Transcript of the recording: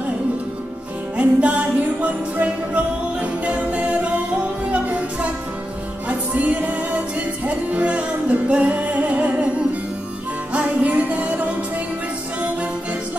And I hear one train rolling down that old railroad track. I see it as it's heading round the bend. I hear that old train whistle with its